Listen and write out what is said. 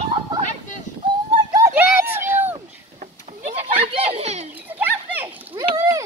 Catfish. Oh my God, yeah, it's huge! It's a catfish! It's a catfish! Really?